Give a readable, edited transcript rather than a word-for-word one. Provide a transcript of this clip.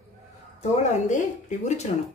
தோலை வந்து இப்படி உரிச்சிடணும்.